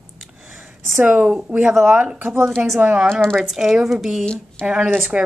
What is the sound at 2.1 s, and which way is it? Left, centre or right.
Speech, right.